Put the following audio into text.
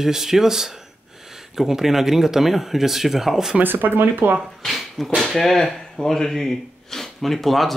Digestivas, que eu comprei na gringa também, ó, Digestive Health, mas você pode manipular em qualquer loja de manipulados.